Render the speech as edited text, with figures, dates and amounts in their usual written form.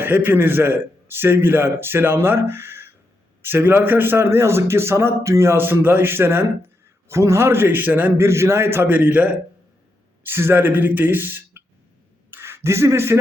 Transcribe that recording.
Hepinize sevgiler, selamlar. Sevgili arkadaşlar, ne yazık ki sanat dünyasında işlenen, hunharca işlenen bir cinayet haberiyle sizlerle birlikteyiz. Dizi ve sinema